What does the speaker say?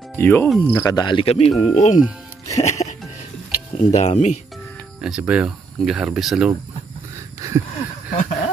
Yun, nakadali kami, uong. Ang dami. Ayan si Bayo, nag-harvest sa loob.